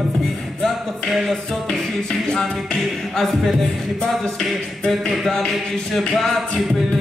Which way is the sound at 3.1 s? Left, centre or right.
Centre.